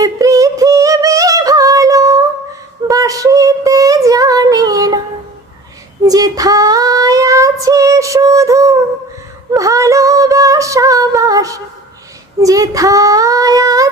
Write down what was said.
পৃথিবী ভালো বাসিতে জানে না, যেথায় আছে শুধু ভালোবাসা বাসি, যেথায়।